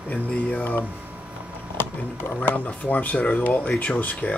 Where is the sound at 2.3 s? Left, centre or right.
Left.